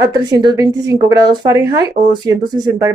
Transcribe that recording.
A 325 grados Fahrenheit o 260